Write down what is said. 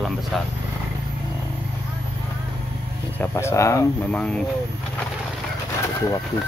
Kolam besar. Saya pasang, memang butuh waktu.